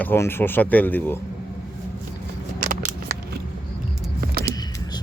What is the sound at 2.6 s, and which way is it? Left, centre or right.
Scissors, right.